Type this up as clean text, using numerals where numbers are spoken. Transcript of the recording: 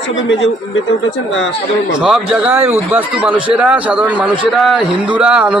মেতে উঠেছেন সাধারণ মানুষ। সব জায়গায় উদ্বাস্তু মানুষেরা, সাধারণ মানুষেরা, হিন্দুরা আনন্দ।